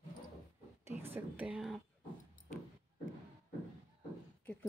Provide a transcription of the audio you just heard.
देख सकते हैं आप कितना।